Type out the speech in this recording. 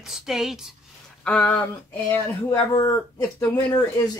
States. And whoever, if the winner is